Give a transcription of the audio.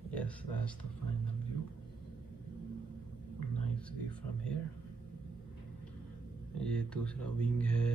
Yes, that's the final view. Nice view from here. ये दूसरा wing है।